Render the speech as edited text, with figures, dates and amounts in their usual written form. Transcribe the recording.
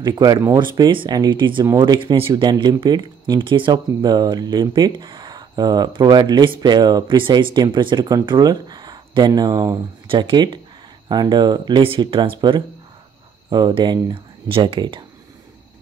Required more space and it is more expensive than limpet. In case of limpet, provide less precise temperature controller than jacket and less heat transfer than jacket.